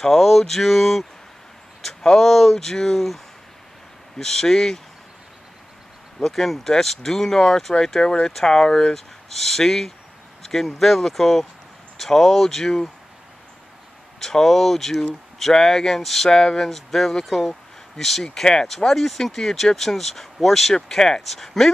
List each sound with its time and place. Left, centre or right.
0.0 s a sound: centre
1.8 s speech: centre
4.2 s speech: centre
6.1 s speech: centre
14.2 s speech: centre
20.7 s speech: centre
21.2 s a sound: centre